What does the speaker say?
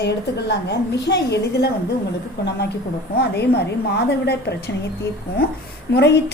எடுத்துக்கலாங்க. மிக எளிதில் வந்து உங்களுக்கு குணமாக்கி கொடுக்கும். அதே மாதிரி மாதவிடாய் பிரச்சனையை தீர்க்கும். முறையற்ற.